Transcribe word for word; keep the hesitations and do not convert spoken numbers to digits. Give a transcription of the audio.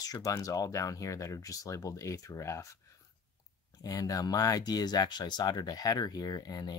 Extra buttons all down here that are just labeled A through F. And uh, my idea is actually I soldered a header here and a